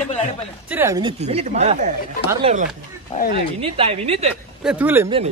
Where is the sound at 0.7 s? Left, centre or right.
Centre; by 1.9 s right.